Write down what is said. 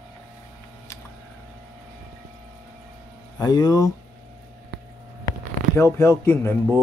哎呦，飘飘竟然无。